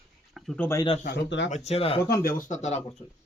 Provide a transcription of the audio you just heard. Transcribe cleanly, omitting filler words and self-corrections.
ছোট ভাইরা স্বাগতরা বাচ্চারা। প্রথম ব্যবস্থা তারা করছে।